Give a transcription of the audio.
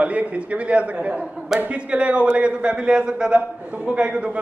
ये खींच के भी ले आ सकते हैं, बट खींच के लेगा, बोलेगा तो मैं भी ले आ सकता था, तुमको कहीं को दुख।